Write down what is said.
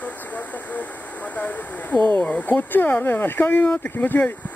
おお、こっちはあれだよな、日陰があって気持ちがいい。